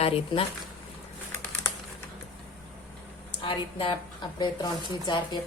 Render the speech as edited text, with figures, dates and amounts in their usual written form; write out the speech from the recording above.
આ રીતના આપણે 3થી 4.